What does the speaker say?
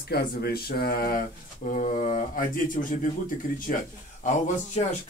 Рассказываешь, а дети уже бегут и кричат, а у вас чашка.